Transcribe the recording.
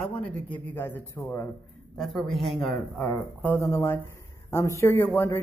I wanted to give you guys a tour. That's where we hang our clothes on the line. I'm sure you're wondering.